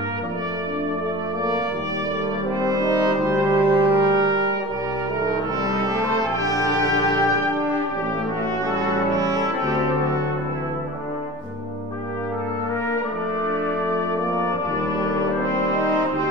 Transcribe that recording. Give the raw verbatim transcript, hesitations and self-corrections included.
(no speech)